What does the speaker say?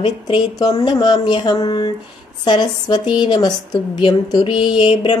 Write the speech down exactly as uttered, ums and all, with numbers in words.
सावित्री त्वं नमाम्यहम्। सरस्वती नमस्तुभ्यं तुरीये।